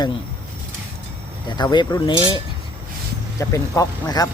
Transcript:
1แต่ถ้าเวฟรุ่นนี้ จะเป็นก๊อกนะครับ